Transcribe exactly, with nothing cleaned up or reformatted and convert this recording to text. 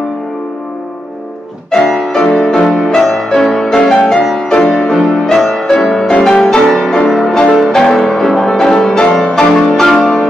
(no speech)